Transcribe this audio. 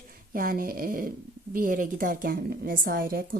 Yani bir yere giderken vesaire.